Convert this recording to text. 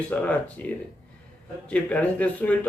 তারা যে প্যারেন্টসদের শরীরটা।